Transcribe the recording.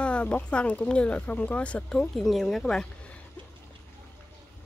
bón phân cũng như là không có xịt thuốc gì nhiều nha các bạn.